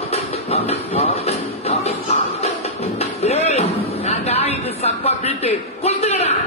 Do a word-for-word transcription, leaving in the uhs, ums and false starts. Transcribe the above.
ஏய், ஏன்டா இது சப்பா பீட்டு கொளுத்துக்கடா.